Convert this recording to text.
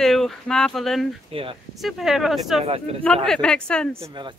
Do Marvel and superhero stuff. None of it makes sense. Didn't realise.